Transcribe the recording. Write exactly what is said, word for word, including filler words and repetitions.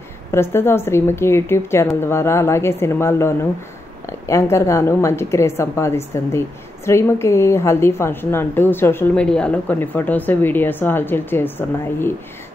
ప్రస్తుతం Sreemukhi YouTube channel ద్వారా అలాగే సినిమాల్లోనూ యాంకర్గాను మంచి క్రేజ్ సంపాదిస్తుంది. శ్రీముఖి హల్దీ ఫంక్షన్ అంటూ సోషల్ మీడియాలో కొన్ని ఫొటోస్, వీడియోస్ హల్చల్ చేస్తున్నాయి.